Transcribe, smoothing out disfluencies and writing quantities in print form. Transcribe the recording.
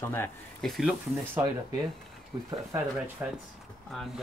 On there. If you look from this side up here, we've put a FeatherEdge fence and